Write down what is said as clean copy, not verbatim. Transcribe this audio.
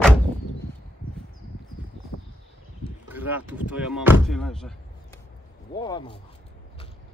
Gratów to ja mam tyle, że głowa mała.